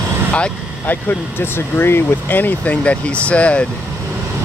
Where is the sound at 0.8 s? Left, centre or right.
Left.